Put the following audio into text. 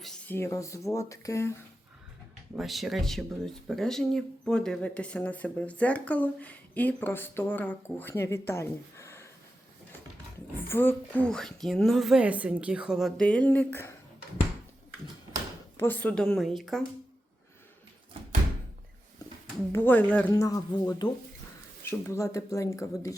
Всі розводки, ваші речі будуть збережені. Подивитися на себе в дзеркало і простора кухня-вітальня. В кухні новесенький холодильник, посудомийка, бойлер на воду, щоб була тепленька водичка.